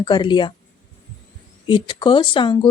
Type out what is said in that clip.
कर लिया. इतकं सांगून.